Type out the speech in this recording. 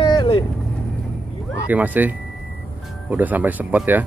Oke masih udah sampai spot ya.